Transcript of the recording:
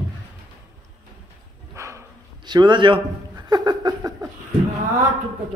시원하죠? 아,